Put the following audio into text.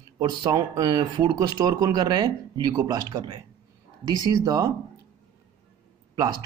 और फूड को स्टोर कौन कर रहा है? ल्यूकोप्लास्ट कर रहा है। This is the plastid.